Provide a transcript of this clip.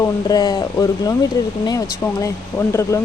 1.5 1 kilometre இருக்குன்னே வச்சுக்கோங்களேன். 1.5 kilometre.